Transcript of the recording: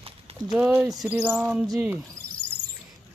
Jai Shri Ram ji.